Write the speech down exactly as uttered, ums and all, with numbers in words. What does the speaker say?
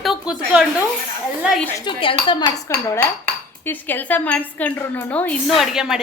ಕೂತ್ಕೊಂಡು ಎಲ್ಲ ಇಷ್ಟು ಕೆಲಸ ಮಾಡಿಸ್ಕೊಂಡವಳೆ. ಇಷ್ಟು ಕೆಲಸ ಮಾಡಿಸ್ಕೊಂಡ್ರು ಇನ್ನೂ ಅಡುಗೆ ಮಾಡಿ.